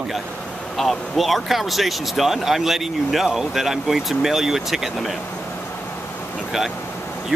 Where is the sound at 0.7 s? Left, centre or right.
Centre.